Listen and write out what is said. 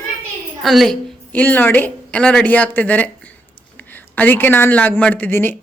ಅಲ್ಲಿ ಇಲ್ಲಿ ನೋಡಿ, ಎಲ್ಲ ರೆಡಿ ಆಗ್ತಿದ್ದಾರೆ. ಅದಕ್ಕೆ ನಾನು ಲಾಗ್ ಮಾಡ್ತಿದ್ದೀನಿ.